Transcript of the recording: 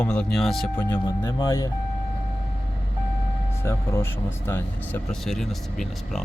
Помилок, нюансів по ньому немає. Все в хорошому стані. Все працює рівно, стабільно, справно.